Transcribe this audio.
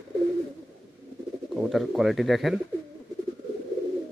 কবুতর কোয়ালিটি দেখেন।